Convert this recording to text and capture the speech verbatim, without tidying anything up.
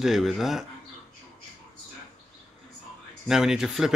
Do with that. Now we need to flip